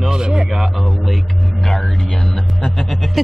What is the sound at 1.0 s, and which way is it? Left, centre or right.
Speech, centre.